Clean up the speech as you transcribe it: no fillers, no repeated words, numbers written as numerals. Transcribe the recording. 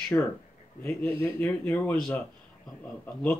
Sure. There was a look.